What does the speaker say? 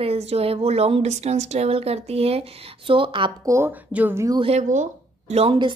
Raise जो है वो long distance travel करती है, सो आपको जो व्यू है वो लॉन्ग।